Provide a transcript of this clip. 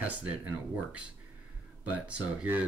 Tested it and it works. But so here.